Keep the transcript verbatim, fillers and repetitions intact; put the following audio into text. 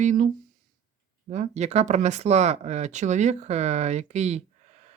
Війну, да, яка принесла е, чоловік, е, який.